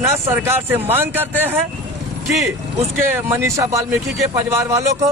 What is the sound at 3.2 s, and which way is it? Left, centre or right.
Speech, centre.